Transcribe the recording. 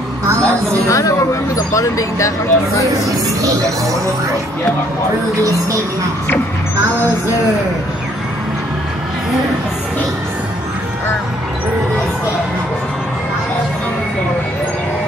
Follow I don't remember the button being that hard to press. Escapes through the escape hatch. Follow Zurg. Zurg escapes through the escape hatch. Follow Zurg.